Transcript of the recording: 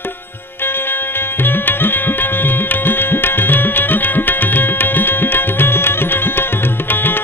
(no speech)